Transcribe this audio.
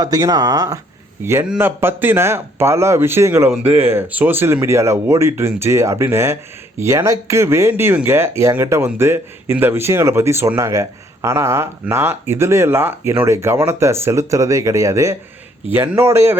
பார்த்தீங்கன்னா என்னை பற்றின பல விஷயங்களை வந்து சோசியல் மீடியாவில் ஓடிட்டு இருந்துச்சு அப்படின்னு எனக்கு வேண்டியவங்க என்கிட்ட வந்து இந்த விஷயங்களை பற்றி சொன்னாங்க. ஆனால் நான் இதுலையெல்லாம் என்னுடைய கவனத்தை செலுத்துறதே கிடையாது. என்னுடைய.